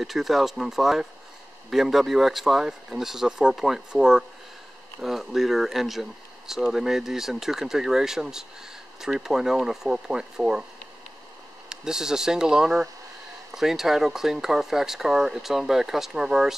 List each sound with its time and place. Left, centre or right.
0.0 s speech: centre
11.7 s speech: centre